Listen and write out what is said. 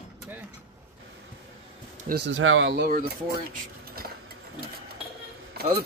Okay. This is how I lower the 4-inch. Other